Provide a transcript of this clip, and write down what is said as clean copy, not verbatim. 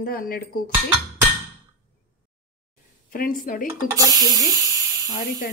12 ಕೂಗಿಸಿ. Friends ನೋಡಿ, cooker ಕೂಗಿ ಆರಿ.